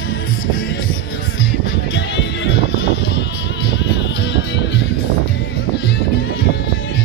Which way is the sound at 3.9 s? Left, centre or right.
Left.